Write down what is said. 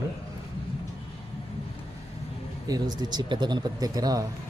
ఈరోజు తెచ్చి పెద్ద గణపతి దగ్గర.